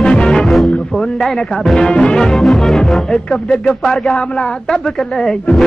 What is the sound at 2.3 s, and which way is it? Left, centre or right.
Music, centre.